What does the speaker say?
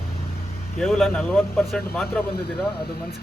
ಕೇವಲ 40% ಮಾತ್ರ ಬಂದಿದ್ದೀರಾ. ಅದು ಮನ್ಸು.